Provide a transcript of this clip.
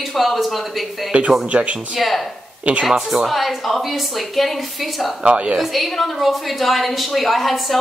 B12 is one of the big things. B12 injections. Yeah. Intramuscular. Exercise, obviously, getting fitter. Oh, yeah. Because even on the raw food diet, initially I had